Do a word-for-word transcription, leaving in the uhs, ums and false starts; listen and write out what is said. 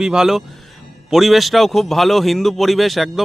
ভালো, পরিবেশটাও খুব ভালো, হিন্দু পরিবেশ একদম।